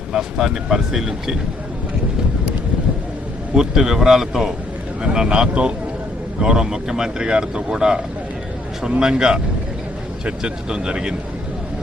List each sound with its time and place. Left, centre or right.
0.1 s speech: centre
3.5 s speech: centre
5.0 s speech: right
10.4 s speech: right